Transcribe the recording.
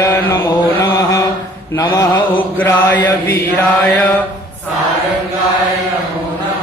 नमो नमः। नमः उग्राय वीराय। सारंगाय नमो।